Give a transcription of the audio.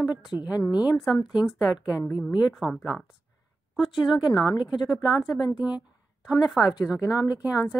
Number 3 है name some things that can be made from plants. कुछ चीज़ों के नाम लिखें जो कि प्लांट से बनती हैं। तो हमने 5 चीज़ों के नाम लिखे हैं। आंसर।